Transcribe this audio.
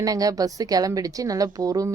என்னங்க, பஸ்ஸு கிளம்பிடுச்சு. நல்லா பொறுமை.